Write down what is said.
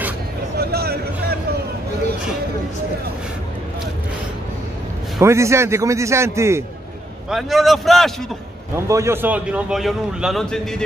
Come ti senti? Come ti senti? Ma non fracido! Non voglio soldi, non voglio nulla, non sentite.